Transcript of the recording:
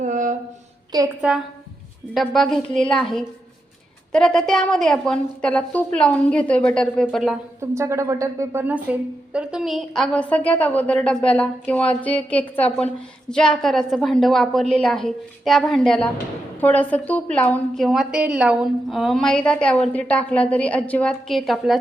केकचा डब्बा घेतलेला आहे. तर आता त्यामध्ये आपण त्याला तूप लावून घेतोय बटर पेपरला. तुमच्याकडे बटर पेपर नसेल तर तुम्ही सगळ्यात अगोदर डब्याला किंवा जे केकचं आपण ज्या आकाराचं भांडं वापरलेलं आहे त्या भांड्याला थोडंसं तूप लावून किंवा तेल लावून मैदा त्यावरती टाकला तरी अजिबात केक आपला.